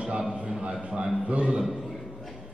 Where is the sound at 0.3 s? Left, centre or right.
Right.